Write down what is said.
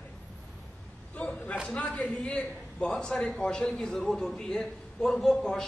तो रचना के लिए बहुत सारे कौशल की जरूरत होती है और वो कौशल।